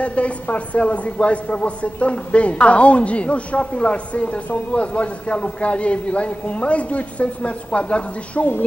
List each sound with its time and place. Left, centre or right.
0.0 s a man's voice: left